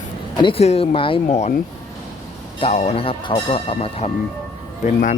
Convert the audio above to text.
อันนี้คือไม้หมอน เก่านะครับ เขาก็เอามาทำเป็นม้า